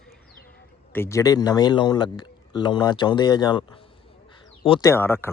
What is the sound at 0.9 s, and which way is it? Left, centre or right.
A man's voice, centre.